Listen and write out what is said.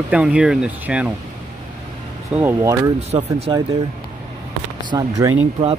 Look down here in this channel. There's a little water and stuff inside there. It's not draining properly.